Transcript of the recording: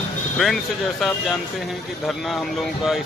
Friends, जैसा आप जानते हैं कि धरना हम लोगों का।